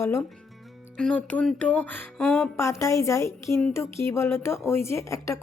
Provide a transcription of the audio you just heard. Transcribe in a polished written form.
বলো, নতুন তো পাতাই যায়, কিন্তু কী বলো তো, ওই যে একটা।